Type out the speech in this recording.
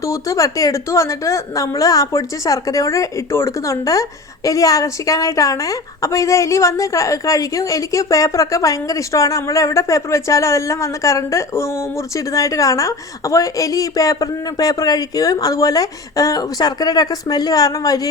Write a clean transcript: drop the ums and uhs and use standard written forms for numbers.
തൂത്ത് പരട്ടിയെടുത്തു. എന്നിട്ട് നമ്മൾ ആ പൊടിച്ച ശർക്കരയോട് ഇട്ട് കൊടുക്കുന്നുണ്ട്, എലി ആകർഷിക്കാനായിട്ടാണ്. അപ്പോൾ ഇത് എലി വന്ന് കഴിക്കും. എലിക്ക് പേപ്പറൊക്കെ ഭയങ്കര ഇഷ്ടമാണ്. നമ്മൾ എവിടെ പേപ്പർ വെച്ചാലും അതെല്ലാം വന്ന് കറണ്ട് മുറിച്ചിടുന്നതായിട്ട് കാണാം. അപ്പോൾ എലി ഈ പേപ്പർ കഴിക്കുകയും അതുപോലെ ശർക്കരയുടെ ഒക്കെ സ്മെല്ല് കാരണം.